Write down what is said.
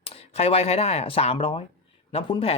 ใครไวใครได้อะ300นะพุนแผน